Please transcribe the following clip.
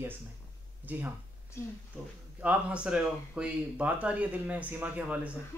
में। जी हाँ। जी। तो आप हंस रहे हो, कोई बात आ रही है दिल में सीमा के हवाले से?